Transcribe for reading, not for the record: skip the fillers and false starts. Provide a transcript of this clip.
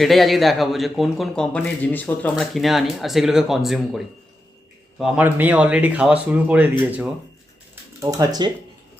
সেটাই আজকে দেখাবো যে কোন কোন কোম্পানির জিনিসপত্র আমরা কিনে আনি আর সেগুলোকে কনজিউম করি। তো আমার মেয়ে অলরেডি খাওয়া শুরু করে দিয়েছে, ও খাচ্ছে।